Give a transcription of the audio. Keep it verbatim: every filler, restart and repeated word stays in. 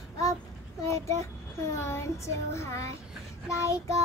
Up with the horn so high, like a